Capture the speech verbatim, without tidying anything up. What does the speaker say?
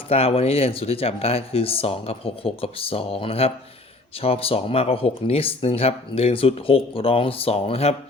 สตาร์วันนี้เด่นสุดที่จับได้คือ สอง กับ หก หก กับ สอง นะครับ ชอบ สอง มากกว่า หก นิดนึงครับ เด่นสุด หก รอง สอง นะครับ